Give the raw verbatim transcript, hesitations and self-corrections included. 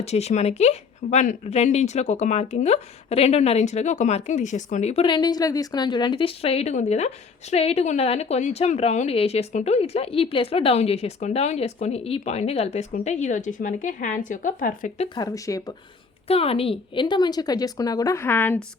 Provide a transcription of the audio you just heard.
వచ్చేసి మనకి వన్ రెండు ఇంచులకు ఒక మార్కింగ్, రెండున్నర ఇంచులకు ఒక మార్కింగ్ తీసేసుకోండి. ఇప్పుడు రెండు ఇంచులకు తీసుకున్నాను చూడండి, ఇది స్ట్రైట్గా ఉంది కదా, స్ట్రైట్గా ఉన్నదాన్ని కొంచెం రౌండ్ వేసేసుకుంటూ ఇట్లా ఈ ప్లేస్లో డౌన్ చేసేసుకోండి. డౌన్ చేసుకొని ఈ పాయింట్ని కలిపేసుకుంటే ఇది వచ్చేసి మనకి హ్యాండ్స్ యొక్క perfect curve shape. కానీ ఎంత మంచిగా కట్ చేసుకున్నా కూడా హ్యాండ్స్.